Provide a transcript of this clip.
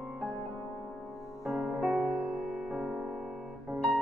(no speech)